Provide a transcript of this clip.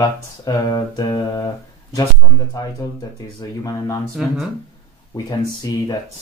But just from the title, that is a human enhancement, we can see that.